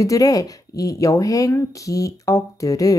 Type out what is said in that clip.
그들의 이 여행 기억들을.